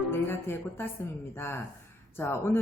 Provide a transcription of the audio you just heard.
네일아트의 꽃다슴입니다. 자, 오늘.